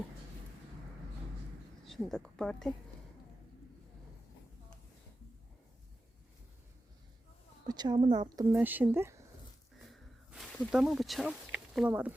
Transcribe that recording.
Şunu da kopartayım. Bıçağımı ne yaptım ben şimdi? Burada mı bıçağım? Bulamadım.